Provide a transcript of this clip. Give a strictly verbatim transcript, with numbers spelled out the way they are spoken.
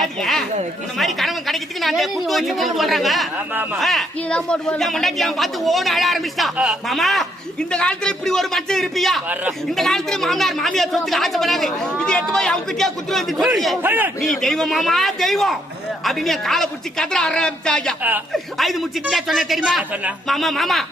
உன்ன மாதிரி கணவன் கிடைக்கிறதுக்கு நான் குத்து வச்சிருக்கேன்னு சொல்றாங்க. ஆமா, ஆமா. ஆ. என் பொண்டாட்டி அவன் பார்த்து ஓட அழ ஆரம்பிச்சிட்டா. மாமா, இந்த காலத்துல இப்படி ஒரு மனுஷன் இருப்பியா? இந்த காலத்துல மாமனார் மாமியார் சொத்துக்கு ஆசைப்படாது, இது எட்டு போய் அவங்க கிட்டயே குத்து வந்து சொல்றியே. நீ தெய்வம் மாமா தெய்வம் அப்படின்னு என் காலை புடிச்சு கதற ஆரம்பிச்சா ஐயா. ஐது முடிச்சுட்டு என்ன சொன்ன தெரியுமா? சொன்ன? மாமா மாமா.